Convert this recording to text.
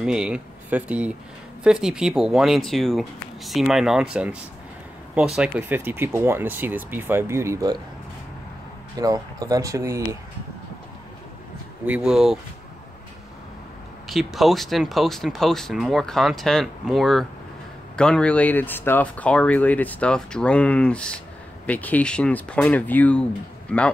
Me, 50 people wanting to see my nonsense. Most likely 50 people wanting to see this B5 Beauty, but you know, eventually we will keep posting, posting, posting more content, more gun related stuff, car related stuff, drones, vacations, point of view, mountain.